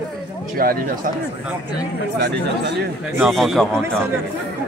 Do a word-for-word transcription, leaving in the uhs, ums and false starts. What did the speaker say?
Tu as déjà salué? Tu l'as déjà salué? Non, pas encore, pas encore.